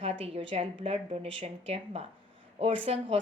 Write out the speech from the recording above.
ખાતે યોજાયેલ blood donation કેમ્પમાં ઓરસંગ.